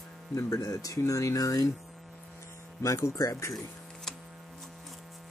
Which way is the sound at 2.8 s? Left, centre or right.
Left.